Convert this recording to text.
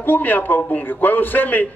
10 hapa ubunge. Kwa hiyo usemi.